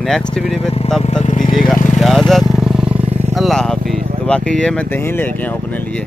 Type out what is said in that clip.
Next video पे, तब तक दीजिएगा इजाज़त, अल्लाह हाफिज़। तो बाकी ये मैं दही लेके आया अपने लिए।